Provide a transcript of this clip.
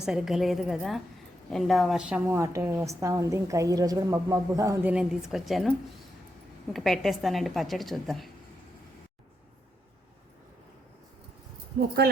సరిగ్గా లేదు కదా, ఎండ వర్షము అటు వస్తూ ఉంది. ఇంకా ఈరోజు కూడా మబ్బు మబ్బుగా ఉంది. నేను తీసుకొచ్చాను, ఇంకా పెట్టేస్తానండి పచ్చడి. చూద్దాం. ముక్కలు.